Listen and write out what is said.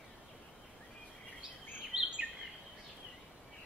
(no speech)